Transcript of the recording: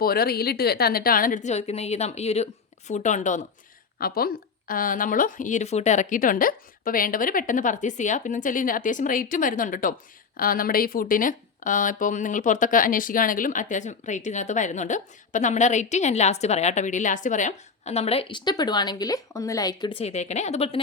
ഓരോ റീലിട്ട് തന്നിട്ടാണ് എന്റെ അടുത്ത് ചോദിക്കുന്നത് ഈ ഒരു ഫൂട്ട് ഉണ്ടോയെന്ന്. അപ്പം നമ്മളും ഈ ഒരു ഫൂട്ട് ഇറക്കിയിട്ടുണ്ട്. അപ്പോൾ വേണ്ടവർ പെട്ടെന്ന് പർച്ചേസ് ചെയ്യുക. പിന്നെ വെച്ചാൽ ഇതിന് അത്യാവശ്യം റേറ്റും വരുന്നുണ്ട് കേട്ടോ നമ്മുടെ ഈ ഫൂട്ടിന്. ഇപ്പം നിങ്ങൾ പുറത്തൊക്കെ അന്വേഷിക്കുകയാണെങ്കിലും അത്യാവശ്യം റേറ്റ് ഇതിനകത്ത് വരുന്നുണ്ട്. അപ്പം നമ്മുടെ റേറ്റ് ഞാൻ ലാസ്റ്റ് പറയാം കേട്ടോ, വീഡിയോ ലാസ്റ്റ് പറയാം. നമ്മുടെ ഇഷ്ടപ്പെടുവാണെങ്കിൽ ഒന്ന് ലൈക്ക് കൂടി ചെയ്തേക്കണേ. അതുപോലെ തന്നെ.